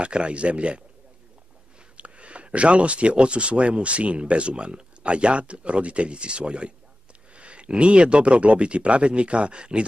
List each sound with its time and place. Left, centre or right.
0.0 s speech: right
2.0 s speech: right